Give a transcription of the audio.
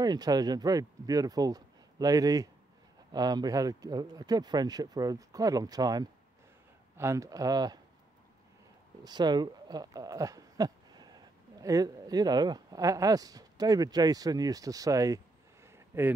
Very intelligent, very beautiful lady. We had a good friendship for quite a long time. And you know, as David Jason used to say in